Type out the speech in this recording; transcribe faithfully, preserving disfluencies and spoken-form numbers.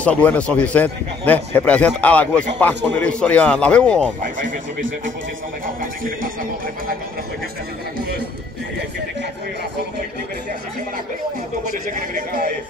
Do Emerson Vicente, né? Representa Alagoas, Parque Palmeirense Soriano. Lá vem o homem. Vai, vai, Emerson Vicente em posição legal, Carlinhos, ele passa a bola, ele vai na contra, foi representa Alagoas. E a equipe de Cachoeira, só no dois, ele desce em cima da canhota, vou dizer que ele brinca.